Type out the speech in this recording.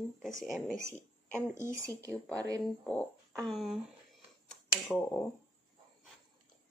Kasi MECQ pa rin po ang go.